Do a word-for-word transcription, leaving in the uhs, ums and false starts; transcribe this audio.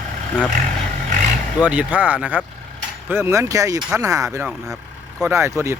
นะครับ ตัวดีดผ้านะครับ เพิ่มเงินแค่อีกพันห้าพี่น้องนะครับ ก็ได้ตัวดีด